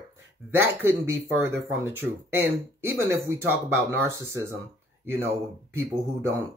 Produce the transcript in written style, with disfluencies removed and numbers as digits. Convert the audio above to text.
That couldn't be further from the truth. And even if we talk about narcissism, you know, people who don't